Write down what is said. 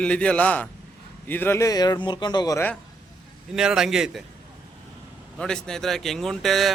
ಇಲ್ಲಿದೆಯಲ್ಲ, ಇದರಲ್ಲಿ ಎರಡು ಮುರ್ಕೊಂಡು ಹೋಗೋರೆ, ಇನ್ನೆರಡು ಹಂಗೆ ಐತೆ ನೋಡಿ ಸ್ನೇಹಿತರೆ. ಕೆಂಗುಂಟೆ.